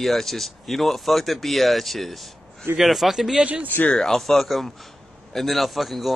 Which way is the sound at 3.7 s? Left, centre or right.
Left.